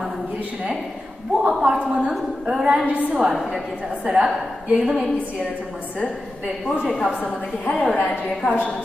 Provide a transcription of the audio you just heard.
Girişine bu apartmanın öğrencisi var plaketi asarak yayılım etkisi yaratılması ve proje kapsamındaki her öğrenciye karşılık.